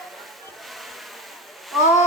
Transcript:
Oh.